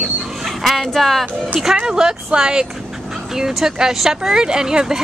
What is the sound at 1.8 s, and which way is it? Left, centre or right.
Speech, centre.